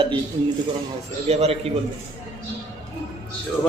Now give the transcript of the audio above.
উন্নীতকরণ হয়েছে, এ ব্যাপারে কি বলবেন?